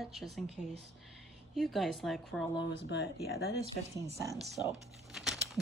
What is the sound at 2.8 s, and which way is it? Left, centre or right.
Speech, left.